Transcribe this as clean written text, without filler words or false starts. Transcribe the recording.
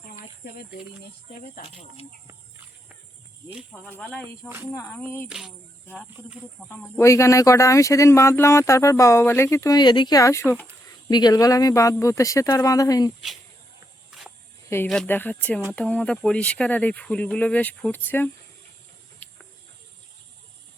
মারতে হবে, দড়ি নিয়ে আসতে হবে, তারপর এই সকালবেলা এই সবগুলো আমি এই ঝাড় করে করে ফোঁটা মারি। ওইখানে কটা আমি সেদিন বাঁধলাম, আর তারপর বাবা বলে কি তুমি এদিকে আসো, বিকেলবেলা আমি বাঁধবো, তো সে তো আর বাঁধা হয়নি। এইবার দেখাচ্ছে মাথা মাথা পরিষ্কার, আর এই ফুলগুলো বেশ ফুটছে।